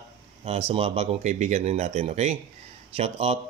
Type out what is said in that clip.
Sa mga bagong kaibigan din natin, okay? Shout out.